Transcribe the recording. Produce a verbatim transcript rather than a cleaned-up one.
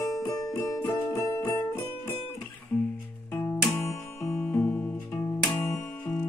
(no speech)